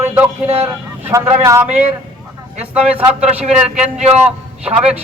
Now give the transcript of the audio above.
দক্ষিণের সংগ্রামী আমির, ইসলামী ছাত্র শিবিরের কেন্দ্রীয় সাবেক।